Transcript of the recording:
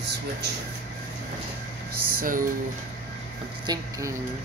Switch. So I'm thinking.